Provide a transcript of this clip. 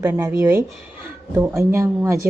બનાવી હોય. તો અહીંયા હું આજે